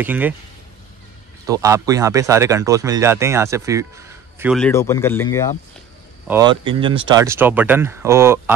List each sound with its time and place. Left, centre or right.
0.0 s speech: centre
1.4 s speech: centre
6.2 s speech: centre